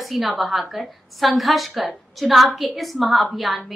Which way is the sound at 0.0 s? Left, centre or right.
Centre.